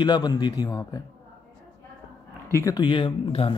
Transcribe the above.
किलाबंदी थी वहाँ पे, ठीक है। तो ये ध्यान।